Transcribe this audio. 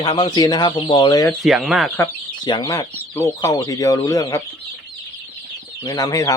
ทำวัคซีนนะครับ ผมบอกเลยว่าเสี่ยงมากครับ เสี่ยงมากโรคเข้าทีเดียวรู้เรื่องครับ แนะนำให้ทำ